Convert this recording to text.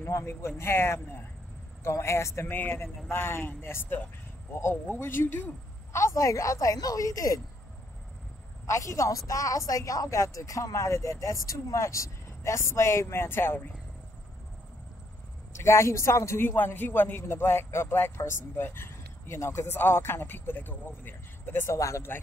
Normally wouldn't have none. Gonna ask the man in the line that stuff. Well, oh, what would you do? I was like, no, he didn't. Like, he gonna stop. I was like, y'all got to come out of that. That's too much. That's slave mentality. The guy he was talking to, he wasn't even a black person, but you know, because it's all kind of people that go over there. But there's a lot of black